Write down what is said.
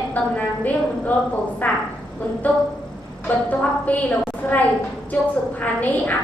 តំណាងរាស្ត្រមណ្ឌលពោធិ៍សាត់ បន្ទាប់ពីលោកស្រីជុកសុផានី។